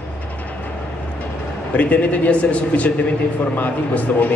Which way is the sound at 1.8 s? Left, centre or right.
Left.